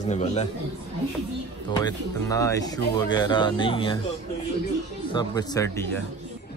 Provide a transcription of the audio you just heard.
Reasonable है, तो इतना इशू वगैरह नहीं है, सब कुछ सेट ही है।